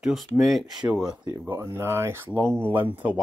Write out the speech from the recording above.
Just make sure that you've got a nice long length of